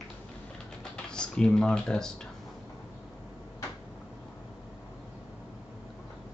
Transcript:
Schema test.